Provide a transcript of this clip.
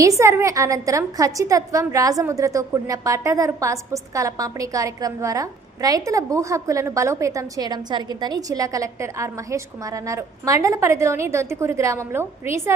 ఈ సర్వే అనంతరం ఖచ్చితత్వం రాజముద్రతో కూడిన పట్టాదారు పాస్ పుస్తకాల పంపిణీ కార్యక్రమం ద్వారా రైతుల భూ హక్కులను బలోపేతం చేయడం జరిగిందని జిల్లా కలెక్టర్ ఆర్ మహేష్ కుమార్ అన్నారు. మండల పరిధిలోని దొంతికూరు గ్రామంలో.